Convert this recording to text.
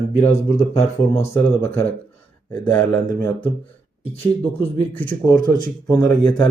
Biraz burada performanslara da bakarak değerlendirme yaptım. 2-9-1 küçük orta ölçek kuponlara yeterli.